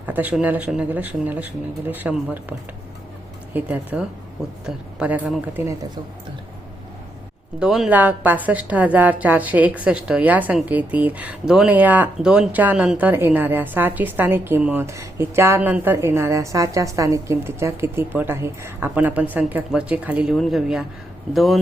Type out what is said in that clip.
आता शून्याला शून्य गेलं, शून्याला शून्य गेलं, 100 पट हे त्याचं उत्तर. पर्याय क्रमांक 3 आहे त्याचं उत्तर. 2,65,461 या संख्येतील दोन या दोनच्या नंतर येणाऱ्या सहाची स्थानिक किंमत ही चार नंतर येणाऱ्या सहाच्या स्थानिक किमतीच्या किती पट आहे? आपण संख्या वरची खाली लिहून घेऊया. दोन.